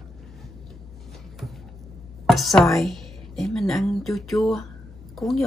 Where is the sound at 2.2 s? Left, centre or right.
Centre.